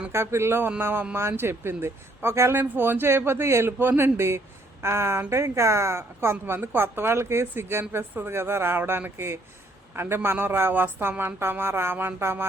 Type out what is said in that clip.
అనకాపల్లిలో ఉన్నామమ్మా అని చెప్పింది. ఒకవేళ నేను ఫోన్ చేయకపోతే వెళ్ళిపోనండి. అంటే ఇంకా కొంతమంది కొత్త వాళ్ళకి సిగ్గు అనిపిస్తుంది కదా రావడానికి. అంటే మనం వస్తామంటామా రామంటామా.